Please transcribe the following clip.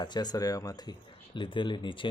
કાચા સળિયામાંથી લીધેલી નીચે.